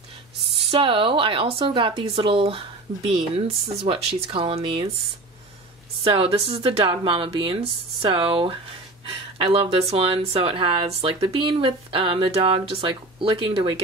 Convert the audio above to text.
So I also got these little beans, is what she's calling these. So this is the Dog Mama beans. So I love this one. So it has like the bean with the dog just like licking to wake